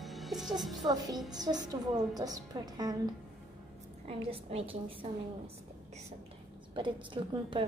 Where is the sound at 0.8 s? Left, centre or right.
Centre.